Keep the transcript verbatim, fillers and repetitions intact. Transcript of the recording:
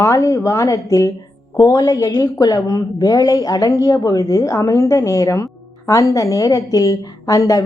மாலை வானத்தில் கோல எழில் குலவும் வேளை அடங்கிய பொழுது அமைந்த நேரம். அந்த நேரத்தில் அந்த.